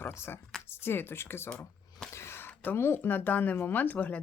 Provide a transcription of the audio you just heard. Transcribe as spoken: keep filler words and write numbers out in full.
Про це з цієї точки зору. Тому на даний момент виглядає.